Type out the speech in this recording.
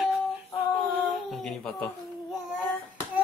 给你把刀。